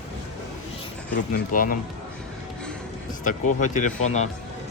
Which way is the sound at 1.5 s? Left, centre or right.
Left.